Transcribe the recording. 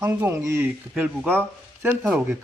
항동 이 밸브가 센터로 오게끔.